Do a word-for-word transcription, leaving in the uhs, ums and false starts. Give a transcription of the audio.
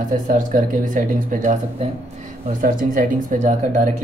से सर्च करके भी सेटिंग्स पे जा सकते हैं और सर्चिंग सेटिंग्स पे जाकर डायरेक्टली।